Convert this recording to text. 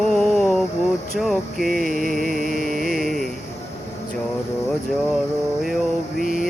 চোখে জড় জড়।